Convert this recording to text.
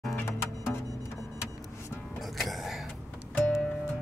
Okay.